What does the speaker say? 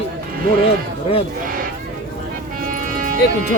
No, red, red.